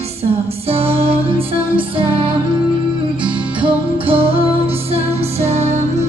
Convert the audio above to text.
ศอกซ้อนซ้ำซ้ำโค้งโค้งซ้ำซ้ำ